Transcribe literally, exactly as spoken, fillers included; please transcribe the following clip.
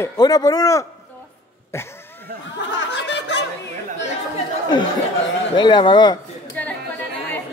Uno por uno. Se le apagó.